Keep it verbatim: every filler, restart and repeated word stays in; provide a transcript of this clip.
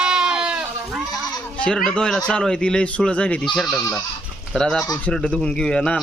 Shirt धुवायला चालू आहे, ती लई सुळ झाली ती शर्टांना. तर आज आपण शर्ट धुवून घेऊया ना.